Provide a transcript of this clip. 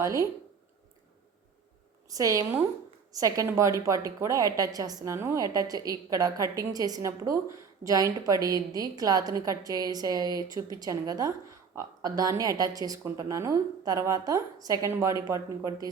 Same second body పార్ట్కి కూడా attach చేస్తున్నాను. అటాచ్ ఇక్కడ కటింగ్ చేసినప్పుడు జాయింట్ పడిద్ది, క్లాత్ని కట్ చేసే చూపించాను కదా, దాన్ని అటాచ్ చేసుకుంటున్నాను. తర్వాత సెకండ్ బాడీ పార్ట్ని కూడా.